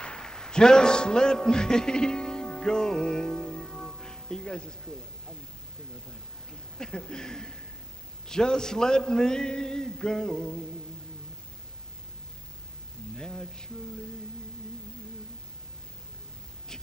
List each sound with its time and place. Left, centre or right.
0.0 s a sound: left
0.3 s a man's voice: centre
3.3 s music: centre
6.8 s a man's voice: centre
13.1 s a man's voice: centre